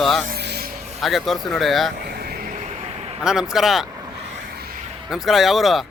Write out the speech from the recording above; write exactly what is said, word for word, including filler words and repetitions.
ಹಾಗೆ ತೋರಿಸಿ ನೋಡಿ. ಅಣ್ಣ ನಮಸ್ಕಾರ. ನಮಸ್ಕಾರ, ಯಾವೂರು?